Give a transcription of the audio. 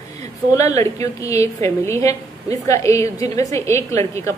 16 लड़कियों की एक फैमिली है जिनमें से एक लड़की का।